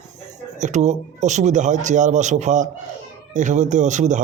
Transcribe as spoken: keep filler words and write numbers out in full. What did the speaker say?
একটু অসুবিধা হয়, চেয়ার বা সোফা এসবেতে অসুবিধা হয়।